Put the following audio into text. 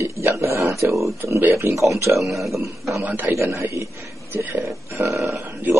日啦，就準備一篇講章啦。咁啱啱睇緊係即係呢個。